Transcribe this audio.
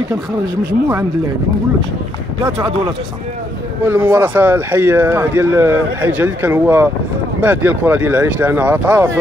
كنخرج مجموعة من اللاعبين، ما نقولكش لا تعد ولا تحصى. والممارسة الحي ديال الحي الجديد كان هو مهد ديال الكره ديال العريش، لأن عرفها.